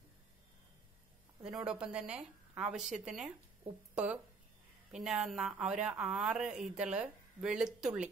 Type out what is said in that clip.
അതിനോടൊപ്പം തന്നെ ആവശ്യത്തിന് ഉപ്പ്, പിന്നെ ഒരു 6 ഇതള് വെളുത്തുള്ളി.